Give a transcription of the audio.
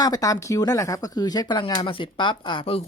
ไปตามคิวนั่นแหละครับ ก็คือเช็คพลังงานมาเสร็จปั๊บก็คือ